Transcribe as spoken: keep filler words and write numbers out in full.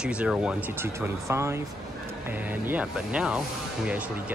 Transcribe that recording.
two oh one to two twenty-five. And yeah, but now we actually get